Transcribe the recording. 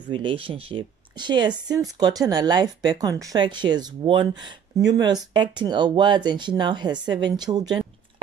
Relationship. She has since gotten her life back on track. She has won numerous acting awards and she now has 7 children.